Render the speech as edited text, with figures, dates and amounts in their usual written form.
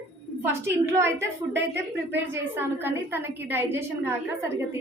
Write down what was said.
First ఇంట్లో అయితే food అయితే ప్రిపేర్ చేశాను, కానీ తనకి డైజెషన్ కాక సరిగా.